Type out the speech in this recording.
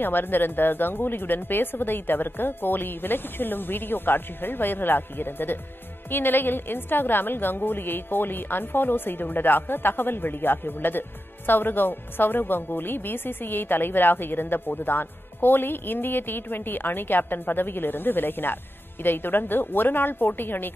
அமர்ந்திருந்த கங்குலியுடன் பேசுவதை தவிர்க்க கோலி விலகிச் செல்லும் வீடியோ காட்சிகள் வைரலாகியிருந்தது. இந்நிலையில் இன்ஸ்டாகிராமில் கங்குலியை கோலி அன்ஃபாலோ செய்துள்ளதாக தகவல் வெளியாகியுள்ளது. சௌரவ் கங்குலி BCCI தலைவராக இருந்தபோதுதான் கோலி இந்திய T20 அணி கேப்டன் பதவியிலிருந்து விலகினார். இதைத் தொடர்ந்து ஒருநாள் போட்டி அணி.